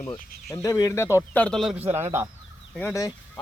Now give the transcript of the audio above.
എന്റെ വീടിന്റെ തൊട്ടടുത്തുള്ള കൃഷി സ്ഥലമാണ് കേട്ടോ. എങ്ങനെയുണ്ട്?